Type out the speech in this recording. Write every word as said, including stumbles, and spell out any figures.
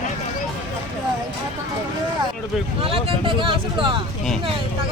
ನಾಲ್ಕು ಗಂಟೆಗೆ ಹಸುಗಳು.